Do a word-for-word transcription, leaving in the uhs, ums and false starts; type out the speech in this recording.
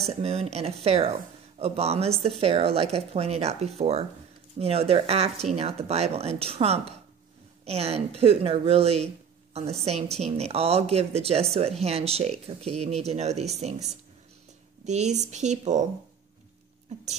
Moon, and a pharaoh. Obama's the pharaoh, like I've pointed out before. You know, they're acting out the Bible, and Trump and Putin are really on the same team. They all give the Jesuit handshake. Okay, you need to know these things. These people